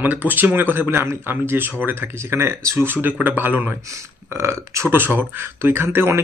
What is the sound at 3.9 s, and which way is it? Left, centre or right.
Speech, right.